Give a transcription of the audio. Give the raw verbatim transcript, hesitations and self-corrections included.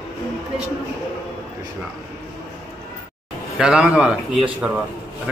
कृष्णा। कृष्णा। क्या नाम है तुम्हारा? नीरज शिकरवार।